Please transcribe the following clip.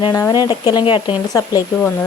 അവൻ ഇടയ്ക്കെല്ലാം കാറ്ററിങ്ങിന്റെ സപ്ലൈക്ക് പോകുന്നത്.